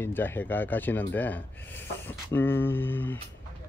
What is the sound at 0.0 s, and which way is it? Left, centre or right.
Speech, centre.